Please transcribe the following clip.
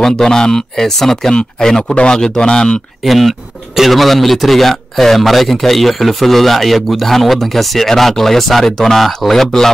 Qaban doonaan sanadkan, ayna ku dhawaaqi doonaan in ciidamadan militariga ee Maraykanka iyo xulufadooda ayaa guud ahaan waddankaasi Ciraaq laga saari doonaa laga bilaabo.